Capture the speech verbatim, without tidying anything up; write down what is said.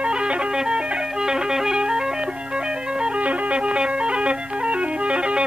(no speech)